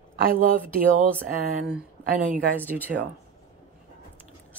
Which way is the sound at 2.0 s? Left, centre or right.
Right.